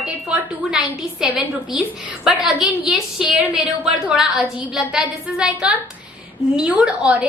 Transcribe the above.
It for 297 rupees, but again ये shade मेरे ऊपर थोड़ा अजीब लगता है। This is like a nude orange.